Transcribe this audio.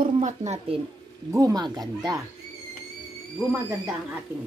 Format natin, gumaganda. Gumaganda ang ating